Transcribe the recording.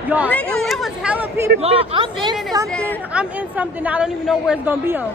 You all, Nigga, it was hella people. You all, I'm in something. I don't even know where it's going to be on.